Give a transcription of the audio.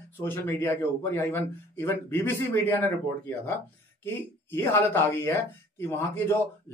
social media के ऊपर या even BBC media ने रिपोर्ट किया था कि ये हालत आ गई है कि वहां की जो